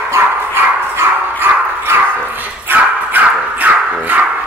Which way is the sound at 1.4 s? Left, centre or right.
Right.